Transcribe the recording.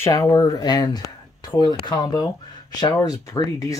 Shower and toilet combo. Shower's pretty decent.